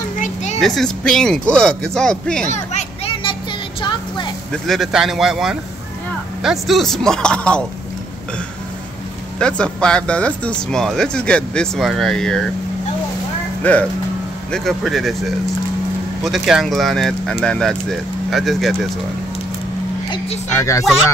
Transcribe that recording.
Right there. This is pink. Look, it's all pink. Look, right there next to the chocolate. This little tiny white one? Yeah. That's too small. That's a $5. That's too small. Let's just get this one right here. That won't work. Look. Look how pretty this is. Put the candle on it, and then that's it. I just get this one. All right, guys. So we're